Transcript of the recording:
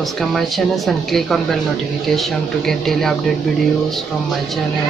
Subscribe my channel and click on bell notification to get daily update videos from my channel.